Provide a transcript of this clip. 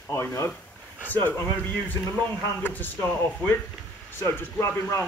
I know. So I'm going to be using the long handle to start off with. So just grabbing round.